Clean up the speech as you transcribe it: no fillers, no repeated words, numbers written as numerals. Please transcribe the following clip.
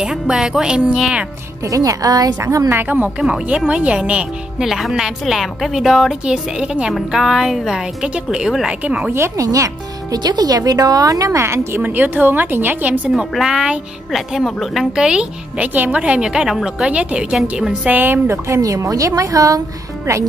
HB của em nha. Thì cả nhà ơi, sẵn hôm nay có một cái mẫu dép mới về nè, nên là hôm nay em sẽ làm một cái video để chia sẻ cho cả nhà mình coi về cái chất liệu với lại cái mẫu dép này nha. Thì trước khi vào video, nếu mà anh chị mình yêu thương á, thì nhớ cho em xin một like với lại thêm một lượt đăng ký để cho em có thêm nhiều cái động lực giới thiệu cho anh chị mình xem được thêm nhiều mẫu dép mới hơn. Với lại.